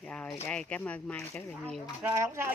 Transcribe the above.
Rồi đây, cảm ơn Mai rất là nhiều. Rồi không sao.